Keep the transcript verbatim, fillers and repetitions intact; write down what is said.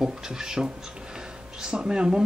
Photoshop, just let me know.